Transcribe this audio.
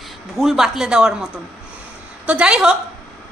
ভুল বাতলে দেওয়ার মতন। তো যাই হোক।